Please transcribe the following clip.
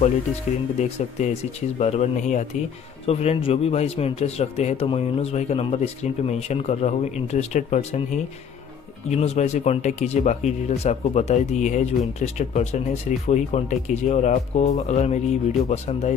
Quality screen पे देख सकते हैं, ऐसी चीज़ बार बार नहीं आती। सो फ्रेंड, जो भी भाई इसमें इंटरेस्ट रखते हैं तो मैं यूनुस भाई का नंबर स्क्रीन पे मेंशन कर रहा हूँ। इंटरेस्टेड पर्सन ही यूनुस भाई से कांटेक्ट कीजिए। बाकी डिटेल्स आपको बता दी है, जो इंटरेस्टेड पर्सन है सिर्फ वही कांटेक्ट कीजिए। और आपको अगर मेरी वीडियो पसंद आए।